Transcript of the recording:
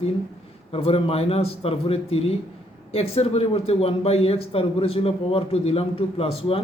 3, তারপরে মাইনাস, তারপরে 3, এক্সের পরিবর্তে 1 বাই এক্স, তার উপরে ছিল পাওয়ার 2, দিলাম 2, প্লাস 1।